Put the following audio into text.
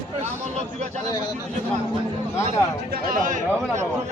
আমার লোক দিবে। না না, হবে না বাবা।